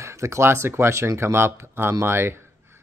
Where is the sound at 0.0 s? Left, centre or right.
Right.